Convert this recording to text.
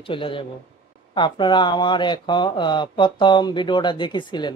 চলে যাব। আপনারা আমার এখন প্রথম ভিডিওটা দেখেছিলেন।